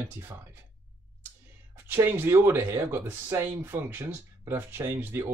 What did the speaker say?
25. I've changed the order here. I've got the same functions, but I've changed the